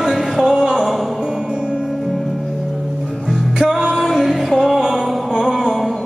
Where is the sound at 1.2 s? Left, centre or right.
Right.